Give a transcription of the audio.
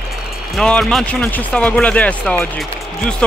No, il Mancio non ci stava con la testa oggi. Giusto.